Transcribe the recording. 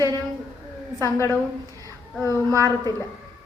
സങ്കടവും മാറത്തില്ല.